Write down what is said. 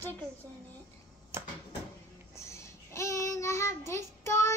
Stickers in it. And I have this guy.